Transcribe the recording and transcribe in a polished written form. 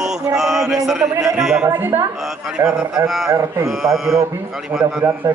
Racer dari Kalimantan Tengah, RFRT Pak Haji Robi, mudah-mudahan saya.